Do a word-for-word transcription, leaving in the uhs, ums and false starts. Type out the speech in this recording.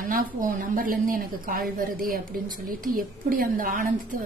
அண்ணா நம்பர்லேருந்து எனக்கு கால் வருதே அப்படின்னு சொல்லிட்டு எப்படி அந்த ஆனந்தத்தை.